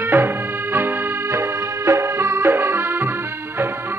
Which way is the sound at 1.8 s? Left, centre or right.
Right.